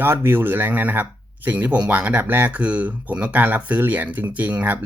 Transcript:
ยอดวิวหรืออะไรนั้นนะครับ สิ่งที่ผมหวังอันดับแรกคือ ผมต้องการรับซื้อเหรียญจริงๆครับ